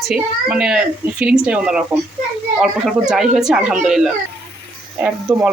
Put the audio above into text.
মানে ফিলিংসটাই অন্যরকম। অল্প স্বল্প যাই হয়েছে আলহামদুলিল্লাহ, একদম।